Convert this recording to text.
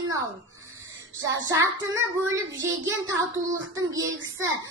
Жартыны бөліп жеген татулықтың белгісі.